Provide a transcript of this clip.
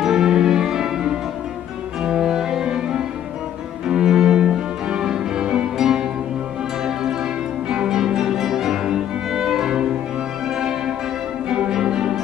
(no speech)